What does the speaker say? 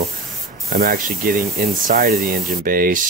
I'm actually getting inside of the engine bay.